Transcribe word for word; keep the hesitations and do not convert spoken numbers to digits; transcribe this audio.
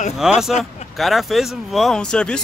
Nossa, o cara fez um, um serviço.